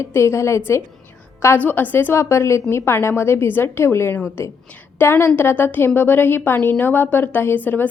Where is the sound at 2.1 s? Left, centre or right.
Left.